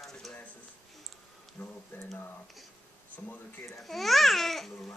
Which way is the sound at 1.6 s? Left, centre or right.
Left.